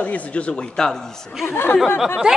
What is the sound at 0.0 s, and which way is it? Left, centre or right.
Speech, left.